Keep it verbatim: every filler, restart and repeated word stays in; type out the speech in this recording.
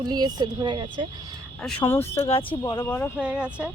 ফুলি এসে ধরে গেছে, আর সমস্ত গাছই বড় বড় হয়ে গেছে।